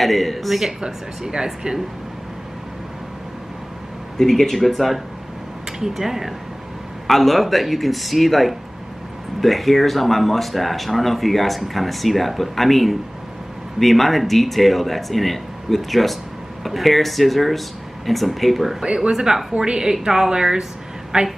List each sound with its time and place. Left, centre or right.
0.0 s speech: centre
0.7 s speech: right
4.2 s speech: centre
4.6 s speech: centre
5.7 s speech: centre
7.1 s speech: centre
19.1 s speech: centre
19.6 s speech: right